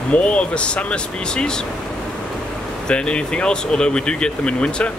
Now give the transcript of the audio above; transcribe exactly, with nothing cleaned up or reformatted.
More of a summer species than anything else, although we do get them in winter.